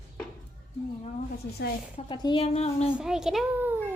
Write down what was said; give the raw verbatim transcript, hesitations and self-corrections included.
นี่เนาะก็สิใส่ผักกระเทียมเนาะหนึง ใส่กันเลย